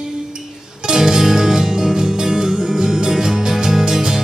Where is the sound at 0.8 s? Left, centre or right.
Centre.